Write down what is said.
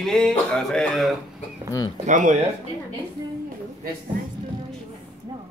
Ini saya Mamun ya.